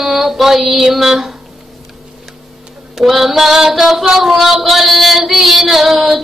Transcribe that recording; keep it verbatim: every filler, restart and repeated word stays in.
قيمة وما تفرق الذين.